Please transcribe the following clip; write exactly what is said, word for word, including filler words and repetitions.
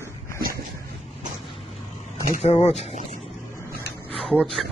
Это вот вход.